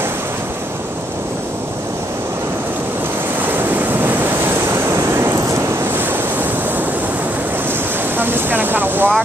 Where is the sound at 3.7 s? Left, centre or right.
Right.